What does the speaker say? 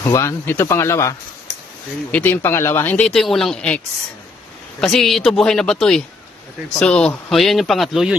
One. Ito pangalawa. Ito yung pangalawa. Hindi, ito yung unang X. Kasi ito buhay na bato eh. So, oh, yan yung pangatlo yun.